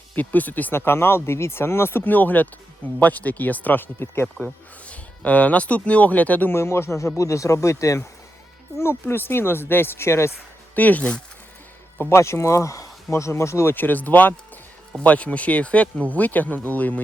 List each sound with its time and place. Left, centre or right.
0.2 s speech: left
0.7 s speech: left
2.0 s speech: left
4.0 s speech: left
4.9 s speech: left
6.5 s speech: left
7.2 s speech: left
8.8 s a woman's voice: left
10.8 s speech: left
11.9 s speech: left
13.7 s speech: left